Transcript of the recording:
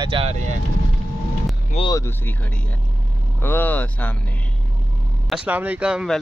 जा रहे हैं, वो दूसरी खड़ी है वो सामने। अस्सलाम वालेकुम।